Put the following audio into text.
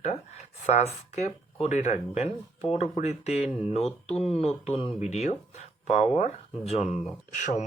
Subscribe করে রাখবেন পরবর্তীতে নতুন নতুন ভিডিও পাওয়ার জন্য।